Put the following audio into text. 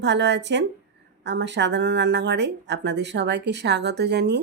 ভালো আছেন। আমার সাধারণ রান্নাঘরে আপনাদের সবাইকে স্বাগত জানিয়ে।